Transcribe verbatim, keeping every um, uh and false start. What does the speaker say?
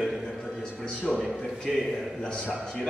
Libertà di espressione, perché la satira.